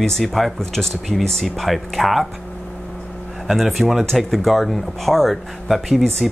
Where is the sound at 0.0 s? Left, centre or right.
Centre.